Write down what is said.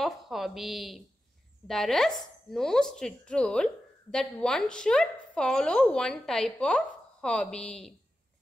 Of hobby. There is no strict rule that one should follow one type of hobby.